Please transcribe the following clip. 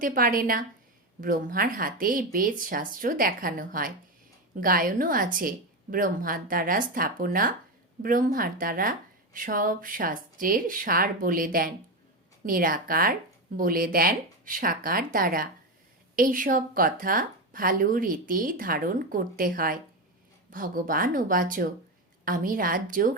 পারে না। ব্রহ্মার হাতেই বেদ শাস্ত্র দেখানো হয়। গায়নও আছে, ব্রহ্মার দ্বারা স্থাপনা, ব্রহ্মার দ্বারা সব শাস্ত্রের সার বলে দেন, নিরাকার বলে দেন সাকার দ্বারা। এইসব কথা ভালো রীতি ধারণ করতে হয়। ভগবান উবাচ, আমি রাজযোগ।